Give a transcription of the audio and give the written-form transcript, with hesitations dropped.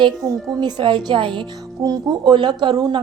कुंकू मिसळायचे आहे. कुंकू ओलं करू नका.